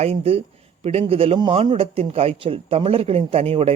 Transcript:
5. பிடுங்குதலும் மானுடத்தின் காய்ச்சல், தமிழர்களின் தனி உடைமை.